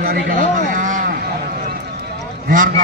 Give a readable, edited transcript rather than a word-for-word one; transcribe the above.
گھر دا۔